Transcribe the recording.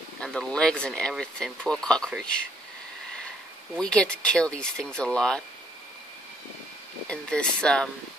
And the legs and everything. Poor cockroach. We get to kill these things a lot in this.